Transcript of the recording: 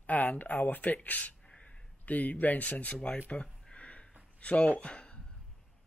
And how I fix the rain sensor wiper. So.